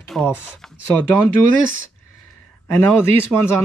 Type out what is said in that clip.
off. So don't do this. I know these ones are